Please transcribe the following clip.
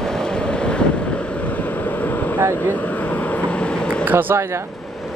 Her gün kazayla.